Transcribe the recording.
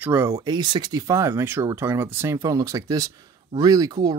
A65. Make sure we're talking about the same phone. Looks like this. Really cool.